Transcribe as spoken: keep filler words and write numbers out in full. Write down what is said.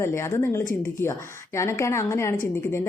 അത് നിങ്ങൾ ചിന്തിക്കുക. ഞാനൊക്കെയാണ് അങ്ങനെയാണ് ചിന്തിക്കുന്നത്. എന്റെ.